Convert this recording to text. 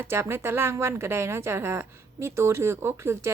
จับในตารางวันก็ได้เนาะจ้ะถ้ามีตัวถืกอกถืกใจ